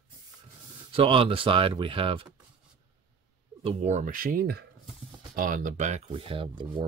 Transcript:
So on the side we have the War Machine. On the back we have the War